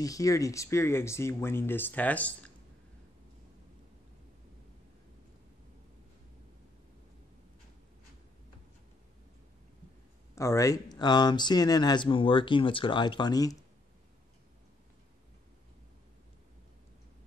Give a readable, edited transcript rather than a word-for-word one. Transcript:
Here, the Xperia XZ winning this test. Alright, CNN has been working. Let's go to iFunny.